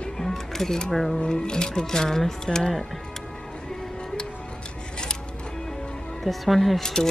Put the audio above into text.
Pretty robe and pajama set. This one has shorts.